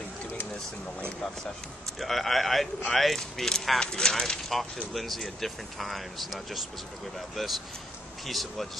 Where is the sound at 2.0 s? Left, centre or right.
Centre.